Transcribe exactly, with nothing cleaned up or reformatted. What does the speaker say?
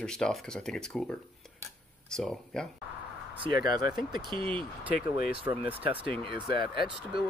Stuff because I think it's cooler. So yeah. So yeah, guys, I think the key takeaways from this testing is that edge stability.